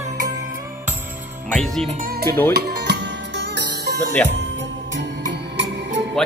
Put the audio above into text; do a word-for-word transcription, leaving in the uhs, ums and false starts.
Máy zin tuyệt đối, rất đẹp. Quá.